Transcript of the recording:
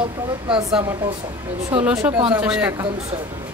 Soft হবে, plus জামাটাও soft. 1650 টাকা। একদম সফট।